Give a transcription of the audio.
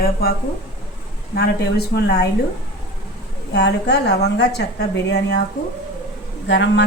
కరివేపాకు, 4 టేబుల్ స్పూన్ల ఆయిల్, యాలుక, లవంగ, చెక్క, బిర్యానీ ఆకు, గరం.